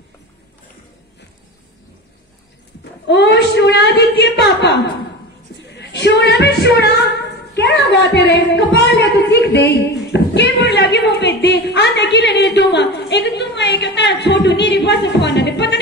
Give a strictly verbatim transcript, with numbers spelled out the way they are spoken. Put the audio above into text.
ओ सोना दित्य पापा, सोना में सोना क्या हुआ तेरे कपाल ले तो सीख दे। के बोल लगी वो पेदे आने की लेने तुम एक तुम एक ता छोटू नीरी बस फोन ने पता।